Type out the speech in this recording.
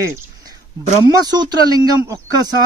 బ్రహ్మసూత్ర లింగం ఒక్కసారి.